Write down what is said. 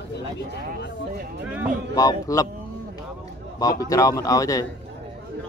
បោកផ្លឹបបោកពីក្រោមមិនឲ្យទេ។